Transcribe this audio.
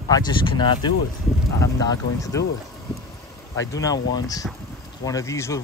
I just cannot do it. I'm not going to do it. I do not want one of these with